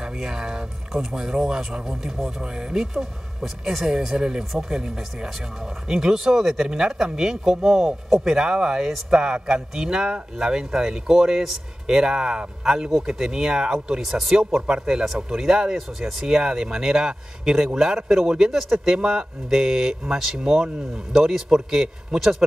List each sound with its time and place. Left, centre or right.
0.0 s speech: centre